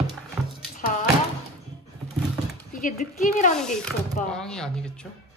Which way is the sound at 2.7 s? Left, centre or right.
Left.